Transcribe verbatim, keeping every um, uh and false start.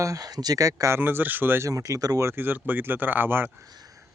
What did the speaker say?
जे काय कारणं जर शोधायचे म्हटलं तर वरती जर बघितलं तर आभाळ.